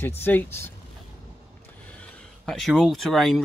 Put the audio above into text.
Seats. That's your all-terrain.